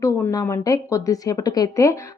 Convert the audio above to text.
ఉన్నామంటే కొద్దిసేపటికైతే.